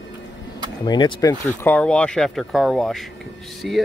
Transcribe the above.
I mean, it's been through car wash after car wash. Can you see it?